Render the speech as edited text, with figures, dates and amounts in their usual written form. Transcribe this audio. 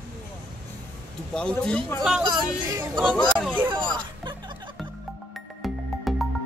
Tupaʻoti. Tupaʻoti, ʻo vau iho ā.